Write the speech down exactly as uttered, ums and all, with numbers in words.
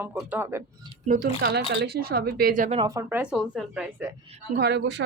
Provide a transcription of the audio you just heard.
করতে হবে। নতুন কালার কালেকশন সবই পেয়ে যাবেন offer price, wholesale প্রাইসে ঘরে বসে।